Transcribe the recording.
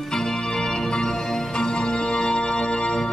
(no speech)